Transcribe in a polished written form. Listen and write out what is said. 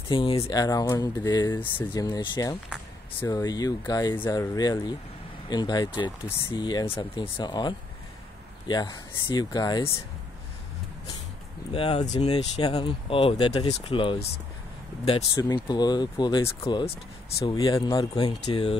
Thing is around this gymnasium, so you guys are really invited to see and something so on. Yeah, see you guys. The gymnasium, oh, that is closed. That swimming pool is closed, so we are not going to.